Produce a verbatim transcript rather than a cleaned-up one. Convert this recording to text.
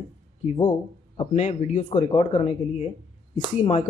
कि वो अपने वीडियोस को रिकॉर्ड करने के लिए इसी माइक्रो।